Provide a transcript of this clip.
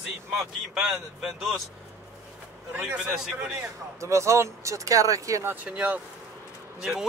Zit makinë pa vendos rrypin e sigurisë. Do me thonë që të kerre kena që një muj.